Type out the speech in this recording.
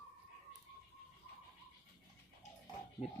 Mid.